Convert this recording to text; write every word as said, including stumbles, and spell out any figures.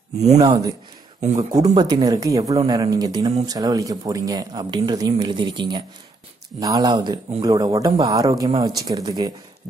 மூணாவது, உங்கள் குடும்பத்தினருக்கு எவ்வளோ நேரம் நீங்கள் தினமும் செலவழிக்க போகிறீங்க அப்படின்றதையும் எழுதியிருக்கீங்க. நாலாவது, உங்களோட உடம்பை ஆரோக்கியமாக வச்சுக்கிறதுக்கு.